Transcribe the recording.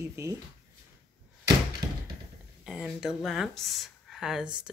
TV. And the lamps has the